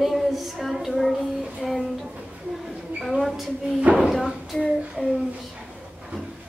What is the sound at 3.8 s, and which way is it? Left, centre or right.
Speech, right.